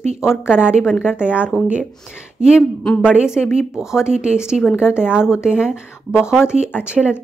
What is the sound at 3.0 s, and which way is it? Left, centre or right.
Speech, centre.